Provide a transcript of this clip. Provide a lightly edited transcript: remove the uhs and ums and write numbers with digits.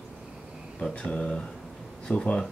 But so far.